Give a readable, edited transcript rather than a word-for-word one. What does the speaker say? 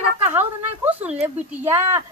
कहाउ तो नहीं खूब सुन ले बिटिया।